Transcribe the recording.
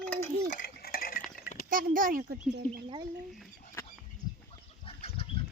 तर दोन्ही कुठे लावले.